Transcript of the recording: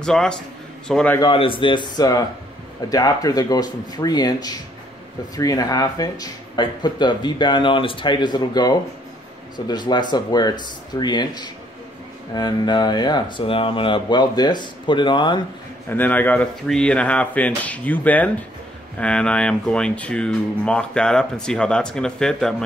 Exhaust. So what I got is this adapter that goes from 3 inch to 3.5 inch. I put the V-band on as tight as it'll go, so there's less of where it's 3 inch. And yeah, so now I'm gonna weld this, put it on, and then I got a 3.5 inch U-bend, and I am going to mock that up and see how that's gonna fit. That might